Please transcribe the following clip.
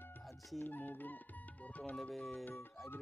ଆଜି ମୁଁ ବି ବର୍ତ୍ତମାନ ଏବେ।